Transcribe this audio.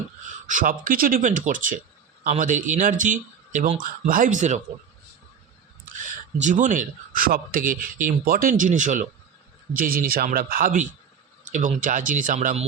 সব কিছু ডিপেন্ড করছে আমাদের এনার্জি এবং ভাইবসের ওপর। জীবনের সবথেকে ইম্পর্টেন্ট জিনিস হলো যে জিনিস আমরা ভাবি এবং যা জিনিস আমরা।